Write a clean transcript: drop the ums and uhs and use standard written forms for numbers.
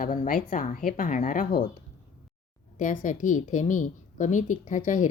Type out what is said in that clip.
बनवायचा हे पाहणार आहोत. त्यासाठी इथे मी कमी तिखटाच्या.